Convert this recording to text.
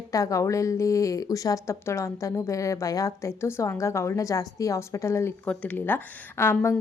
ಆಗಿ ಅವಳೆಲ್ಲಿ ಹುಷಾರು ತಪ್ತಾಳೋ ಅಂತಲೂ ಬೇರೆ ಭಯ ಆಗ್ತಾಯಿತ್ತು. ಸೊ ಹಂಗಾಗಿ ಅವಳನ್ನ ಜಾಸ್ತಿ ಹಾಸ್ಪಿಟಲಲ್ಲಿ ಇಟ್ಕೊತಿರ್ಲಿಲ್ಲ. ಅಮ್ಮಂಗೆ.